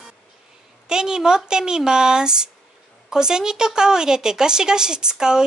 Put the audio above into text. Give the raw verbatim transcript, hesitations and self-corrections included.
手に持ってみます。小銭とかを入れてガシガシ使う。